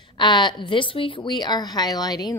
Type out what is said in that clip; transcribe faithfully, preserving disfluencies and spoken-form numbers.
Uh, this week we are highlighting